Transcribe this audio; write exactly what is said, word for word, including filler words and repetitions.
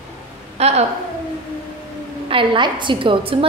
Uh-oh. I like to go to